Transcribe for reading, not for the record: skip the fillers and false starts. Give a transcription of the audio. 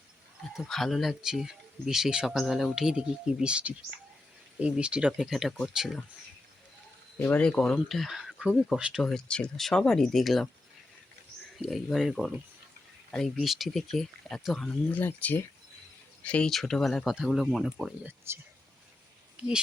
এত ভালো লাগছে বৃষ্টি, সকালবেলা উঠেই দেখি কি বৃষ্টি, এই বৃষ্টির অপেক্ষাটা করছিলাম। এবারে গরমটা খুবই কষ্ট হচ্ছিল সবারই, দেখলাম এইবারের গরম। আর এই বৃষ্টি দেখে এত আনন্দ লাগছে, সেই ছোটোবেলার কথাগুলো মনে পড়ে যাচ্ছে। কি।